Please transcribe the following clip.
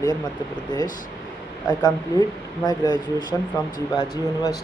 Madhya Pradesh. I complete my graduation from Jivaji University.